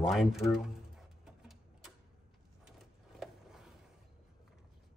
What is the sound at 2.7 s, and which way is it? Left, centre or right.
Vehicle, centre.